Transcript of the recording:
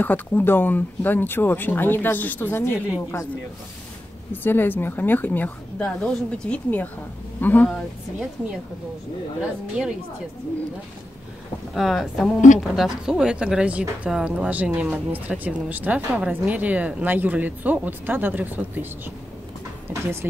Откуда он, да, ничего вообще не Они даже что за мех не указывают. Изделие из меха, мех и мех. Да, должен быть вид меха, цвет меха должен быть, размеры, естественно, да. Самому продавцу это грозит наложением административного штрафа в размере на юрлицо от 100 до 300 тысяч. Это если